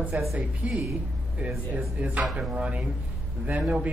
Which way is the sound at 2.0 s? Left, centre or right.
Right.